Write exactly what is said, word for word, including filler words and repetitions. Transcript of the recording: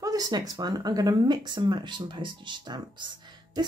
For this next one, I'm going to mix and match some postage stamps. This